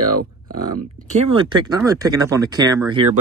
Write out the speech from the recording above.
Can't really pick, not really picking up on the camera here, but